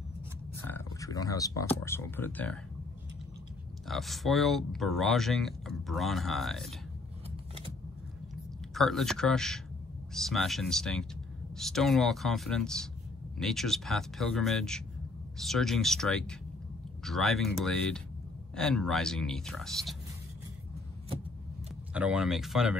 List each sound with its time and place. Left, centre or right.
0.7 s speech: centre
3.8 s speech: centre
7.2 s vehicle: centre
8.7 s speech: centre
21.9 s speech: centre